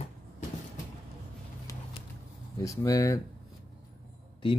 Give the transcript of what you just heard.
इसमें 3।